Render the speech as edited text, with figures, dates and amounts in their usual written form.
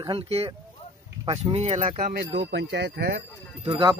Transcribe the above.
झारखंड के पश्चिमी इलाका में दो पंचायत है, दुर्गापुर।